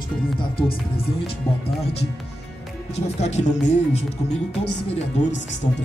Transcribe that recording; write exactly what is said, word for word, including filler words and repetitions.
Cumprimentar todos presentes, boa tarde. A gente vai ficar aqui no meio, junto comigo, todos os vereadores que estão presentes.